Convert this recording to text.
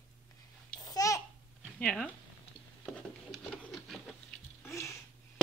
Sit. Yeah.